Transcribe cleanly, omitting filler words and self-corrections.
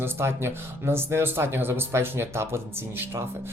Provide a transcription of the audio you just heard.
Недостатнього забезпечення та потенційні штрафи.